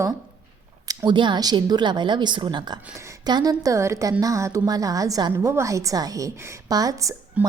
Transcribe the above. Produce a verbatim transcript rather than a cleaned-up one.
उद्या शेंदूर लावायला विसरू नका. त्यानंतर त्यांना तुम्हाला जानवं व्हायचं आहे. पाच.